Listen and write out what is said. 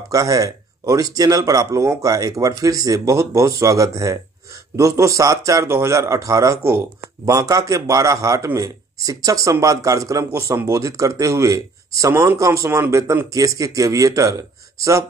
आपका है और इस चैनल पर आप लोगों का एक बार फिर से बहुत बहुत स्वागत है। दोस्तों, 7/4/2018 को बांका के बाराहाट में शिक्षक संवाद कार्यक्रम को संबोधित करते हुए समान काम समान वेतन केस के केविएटर सह